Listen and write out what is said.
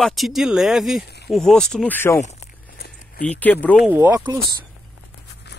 Bati de leve o rosto no chão e quebrou o óculos.